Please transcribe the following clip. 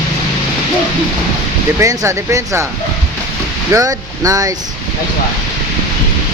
Depensa, depensa. Good, nice. Nice one.